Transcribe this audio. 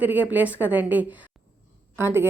తిరిగే ప్లేస్ కదండి. అందుకే.